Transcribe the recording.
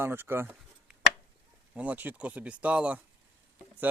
Вона чітко собі стала. Це